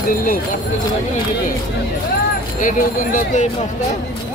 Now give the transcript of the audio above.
দিল 5 কেজি হবে নাকি? এইটা ওজন দাও তো এই মাছটা।